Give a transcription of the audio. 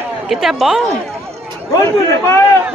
Get that ball. Run with it, Maya.